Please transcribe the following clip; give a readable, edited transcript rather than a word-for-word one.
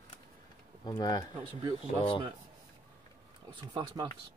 On there. That was some beautiful maths, mate. That was some fast maths.